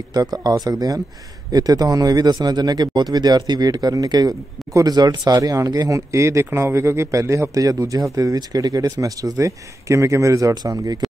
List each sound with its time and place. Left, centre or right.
0.1 s speech: right
10.5 s speech: right